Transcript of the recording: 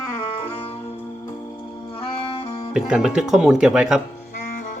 เป็นการบันทึกข้อมูลเก็บไว้ครับ